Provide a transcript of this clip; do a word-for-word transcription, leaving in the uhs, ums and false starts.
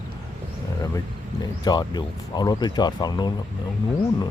เอ่อไปจอดอยู่ เอารถไปจอดฝั่งนู้นครับนู้น